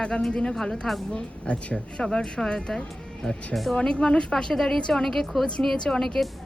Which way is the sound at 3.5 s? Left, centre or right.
Centre.